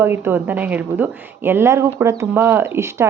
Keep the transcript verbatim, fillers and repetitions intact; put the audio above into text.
ಆಗಿತ್ತು ಅಂತಲೇ ಹೇಳ್ಬೋದು. ಎಲ್ಲರಿಗೂ ಕೂಡ ತುಂಬ ಇಷ್ಟ.